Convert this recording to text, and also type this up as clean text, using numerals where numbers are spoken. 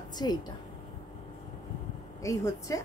হচ্ছে এইটা, এই হচ্ছে।